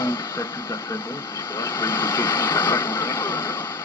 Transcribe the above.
C'est tout à fait bon, puisque là je peux écouter jusqu'à 50 mètres.